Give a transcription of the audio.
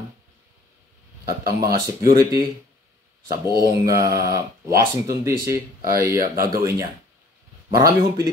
At ang mga security sa buong Washington DC ay gagawin yan. Marami hong